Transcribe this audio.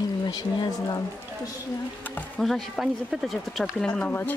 Nie wiem, ja się nie znam. Też nie. Można się pani zapytać, jak to trzeba pielęgnować.